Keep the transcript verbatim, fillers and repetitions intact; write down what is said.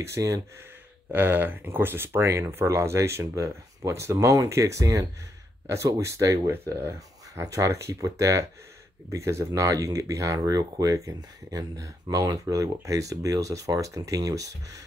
Kicks in, uh, and of course the spraying and fertilization. But once the mowing kicks in, that's what we stay with. Uh, I try to keep with that, because if not, you can get behind real quick, and, and mowing's really what pays the bills as far as continuous.